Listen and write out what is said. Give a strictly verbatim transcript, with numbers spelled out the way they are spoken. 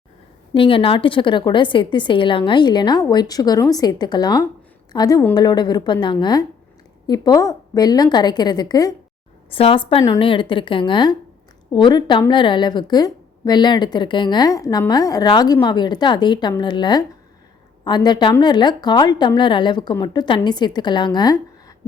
நீங்கள் நாட்டு சக்கரை கூட சேர்த்து செய்யலாங்க, இல்லைனா ஒயிட் சுகரும் சேர்த்துக்கலாம். அது உங்களோட விருப்பம்தாங்க. இப்போது வெல்லம் கரைக்கிறதுக்கு சாஸ்பேன் ஒன்று எடுத்திருக்கேங்க. ஒரு டம்ளர் அளவுக்கு வெல்லம் எடுத்திருக்கேங்க. நம்ம ராகி மாவு எடுத்து அதே டம்ளரில், அந்த டம்ளரில் கால் டம்ளர் அளவுக்கு மட்டும் தண்ணி சேர்த்துக்கலாங்க.